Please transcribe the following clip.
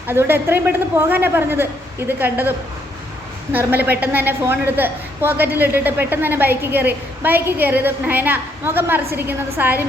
അതുകൊണ്ട് എത്രയും പെട്ടെന്ന് പോകാനാണ് പറഞ്ഞത്. ഇത് കണ്ടതും നിർമ്മല പെട്ടെന്ന് തന്നെ ഫോൺ എടുത്ത് പോക്കറ്റിലിട്ടിട്ട് പെട്ടെന്ന് തന്നെ ബൈക്ക് കയറി. ബൈക്ക് കയറിയതും നയന മുഖം മറച്ചിരിക്കുന്നത് സാരി.